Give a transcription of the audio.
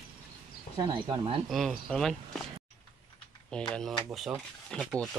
Sana ikaw naman. Ano naman? Ayan mga boss, oh. Naputol.